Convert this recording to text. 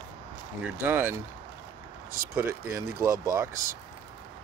When you're done, just put it in the glove box.